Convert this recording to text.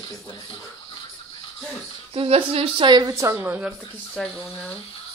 To znaczy, że już trzeba je wyciągnąć, ale taki szczegół, nie?